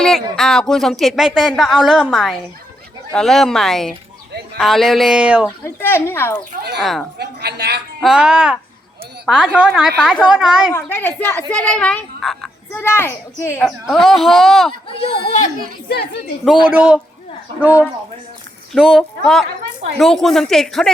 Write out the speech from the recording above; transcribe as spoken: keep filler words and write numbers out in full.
อ่าคุณสมจิตไม่เต้นต้องเอาเริ่มใหม่ เราเริ่มใหม่ เอาเร็ว ไม่เต้นไม่เอา ๆอ่าเออป๋าโชว์หน่อยป๋าโชว์หน่อย ได้แต่เสื้อเสื้อได้ไหมเสื้อได้โอเค โอ้โห ไม่อยู่ว่ามีเสื้อเสื้อ ดูดูดูดูเพราะดูคุณสมจิตเขาได้